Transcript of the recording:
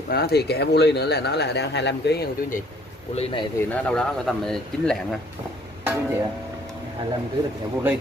Đó thì kẻ vô ly nữa là nó là đang 25 kg nha cô chú anh chị. Vô ly này thì nó đâu đó có tầm 9 lạng ha chú anh chị ạ. 25 kg là kẻ vô ly.